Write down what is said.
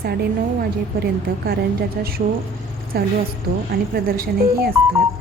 9:30 वाजेपर्यंत कारंजाचा शो चालू असतो आणि प्रदर्शनही असतात.